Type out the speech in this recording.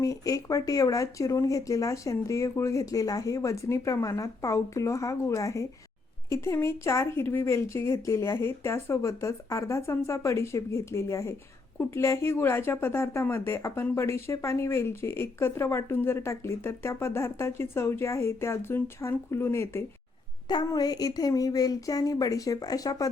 मी एक वाटी एवढा चिरून घेतलेला सेंद्रिय गूळ घेतलेला आहे. वजनी प्रमाणात पाव किलो हा गूळ आहे. इथे मी 4 हिरवी वेलची घेतलेली आहे, त्यासोबतच अर्धा चमचा बडीशेप घेतलेली आहे. कुठल्याही गुळाच्या पदार्थामध्ये आपण बडीशेप आणि वेलची एकत्र वाटून जर टाकली तर त्या पदार्थाची चव जी आहे ते अजून छान खुलून येते. त्यामुळे इथे मी वेलची आणि बडीशेप अशा